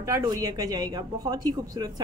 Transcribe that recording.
डोरिया का जाएगा, बहुत ही खूबसूरत सा।